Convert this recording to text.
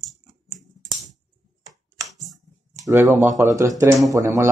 Luego vamos para el otro extremo, ponemos la